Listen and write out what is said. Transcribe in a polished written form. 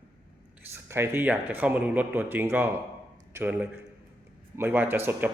ใครที่อยากจะเข้ามาดูรถตัวจริงก็เชิญเลย ไม่ว่าจะสดจะ